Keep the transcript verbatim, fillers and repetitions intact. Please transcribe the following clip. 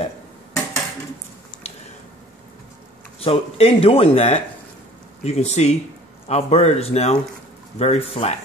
So in doing that, you can see our bird is now very flat.